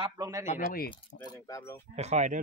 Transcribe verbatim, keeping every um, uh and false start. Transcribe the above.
ปรับลงได้นี่ ปรับลงอีก ได้จังปรับลง ค่อยๆเด้อ.